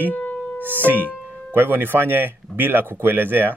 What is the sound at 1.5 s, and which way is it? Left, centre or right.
Speech, right.